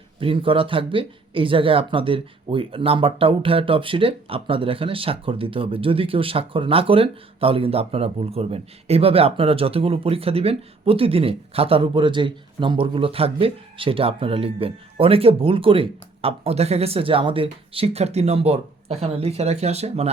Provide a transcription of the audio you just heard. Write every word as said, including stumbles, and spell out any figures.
Print করা থাকবে। এই জায়গায় আপনাদের ওই নাম্বারটা উঠায় টপশিটে আপনাদের এখানে স্বাক্ষর দিতে হবে। যদি কেউ স্বাক্ষর না করেন তাহলে কিন্তু আপনারা ভুল করবেন। এইভাবে আপনারা যতগুলো পরীক্ষা দিবেন প্রতিদিনে খাতার উপরে যেই নম্বরগুলো থাকবে সেটা আপনারা লিখবেন। অনেকে ভুল করে দেখা গেছে যে আমাদের শিক্ষার্থী নম্বর এখানে লিখে রেখে আসে, মানে।